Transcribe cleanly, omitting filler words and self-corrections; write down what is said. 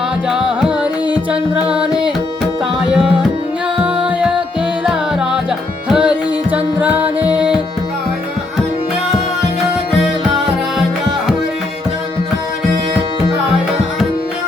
राजा हरिचंद्राने काय अन्याय केला राजा हरिचंद्राने. काय अन्याय केला राजा हरिचंद्राने, काय.